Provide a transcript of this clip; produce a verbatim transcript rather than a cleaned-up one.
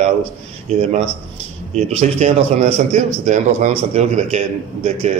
Y demás. Y entonces ellos tienen razón en ese sentido, o sea, tienen razón en el sentido de que, de que.